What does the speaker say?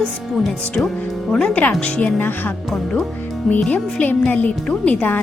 ಸ್ಪೂನಷ್ಟು ಒಣ ದ್ರಾಕ್ಷಿಯನ್ನು ಹಾಕ್ಕೊಂಡು ಮೀಡಿಯಂ ಫ್ಲೇಮ್ನಲ್ಲಿಟ್ಟು ನಿಧಾನ.